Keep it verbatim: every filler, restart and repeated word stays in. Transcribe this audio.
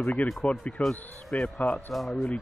Beginner quad because spare parts are really